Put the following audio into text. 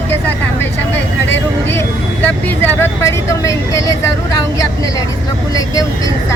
के साथ हमेशा मैं खड़े रहूँगी। कभी ज़रूरत पड़ी तो मैं इनके लिए ज़रूर आऊँगी, अपने लेडीज़ लोग को लेके उनके।